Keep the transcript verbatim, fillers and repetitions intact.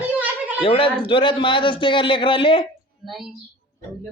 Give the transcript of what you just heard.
एवढ्या जोरात मारत असते का लेकराले? नाही.